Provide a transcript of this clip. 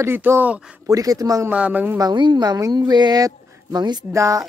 Dito, pwede kayo mamingwit, mangisda.